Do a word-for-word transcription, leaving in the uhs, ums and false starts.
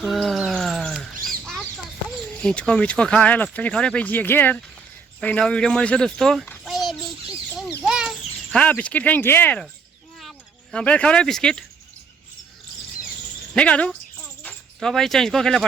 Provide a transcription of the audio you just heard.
હિંચકો મીચકો ખાય, લપસણી ખવડે, પછી જઈએ ઘેર. પછી નવો વિડીયો મળશે દોસ્તો. હા, બિસ્કિટ ખાઈને ઘેર. આપણે ખવડાવે બિસ્કિટ નહીં ખાધું તો ભાઈ હિંચકો ખેલે.